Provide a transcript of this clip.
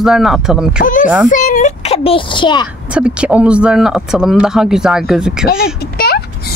Omuzlarına atalım kürkü. Omuzlarını tabii ki. Tabii ki omuzlarına atalım. Daha güzel gözükür. Evet, bir de.